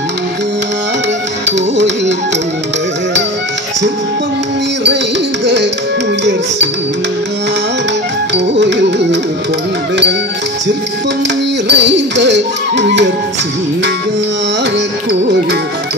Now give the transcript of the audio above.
சிங்கார கோயில் கொண்ட சிற்பம் நிறைந்த உயர் சிங்கார கோயில் கொண்ட சிற்பம் நிறைந்த உயர் சிங்கார கோயில்.